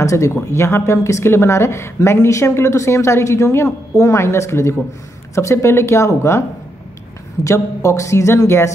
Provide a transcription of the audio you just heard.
से देखो, यहाँ पे हम किसके लिए बना रहे हैं, मैग्नीशियम के लिए, तो सेम सारी चीज़ें होंगी। हम O- के लिए देखो, सबसे पहले क्या होगा, जब ऑक्सीजन गैस।